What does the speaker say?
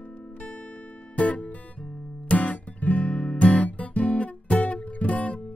(no speech)